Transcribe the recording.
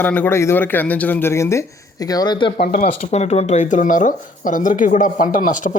కూడా ఇదివరకే అందించడం జరిగింది. ఇక ఎవరైతే పంట నష్టపోయినటువంటి రైతులు ఉన్నారో వారందరికీ కూడా పంట నష్టప.